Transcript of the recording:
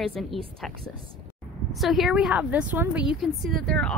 Is in East Texas. So here we have this one, but you can see that there are